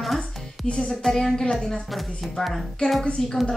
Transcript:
Y si aceptarían que latinas participaran. Creo que sí, contra